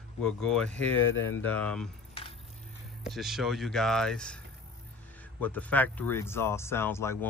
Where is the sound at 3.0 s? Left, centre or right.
Centre.